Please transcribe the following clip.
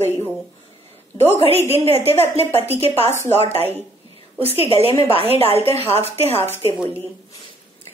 गई हो। दो घड़ी दिन रहते हुए अपने पति के पास लौट आई। उसके गले में बाहें डालकर हाफते हाफते बोली।